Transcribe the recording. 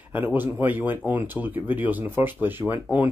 And it wasn't why you went on to look at videos in the first place. You went on